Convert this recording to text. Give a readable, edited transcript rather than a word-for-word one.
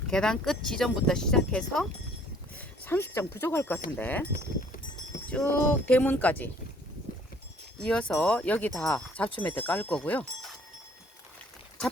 계단 끝 지점부터 시작해서 30장 부족할 것 같은데 쭉 대문까지 이어서 여기 다 잡초 매트 깔 거고요.